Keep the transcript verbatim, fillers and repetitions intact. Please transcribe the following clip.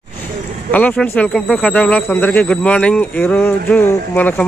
Hello friends, welcome to Khaja vlogs. అందరికీ good morning. ఈరోజు మన ఖమ్మం.